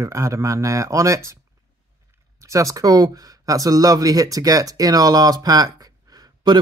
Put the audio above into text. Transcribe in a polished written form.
With Adaman there on it. So that's cool. That's a lovely hit to get in our last pack. But